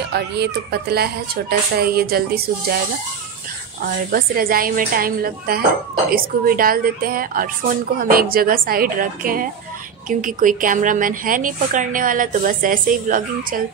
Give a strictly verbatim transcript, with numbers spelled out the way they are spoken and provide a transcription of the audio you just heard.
और ये तो पतला है, छोटा सा है, ये जल्दी सूख जाएगा। और बस रज़ाई में टाइम लगता है, तो इसको भी डाल देते हैं। और फ़ोन को हम एक जगह साइड रखे हैं क्योंकि कोई कैमरामैन है नहीं पकड़ने वाला, तो बस ऐसे ही व्लॉगिंग चलती।